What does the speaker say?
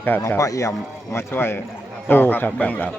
ครับ หลวงพ่อเอี่ยมมาช่วย โอ้ครับครับครับ